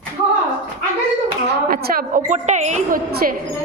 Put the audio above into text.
আচ্ছা, ওপরটা এই হচ্ছে।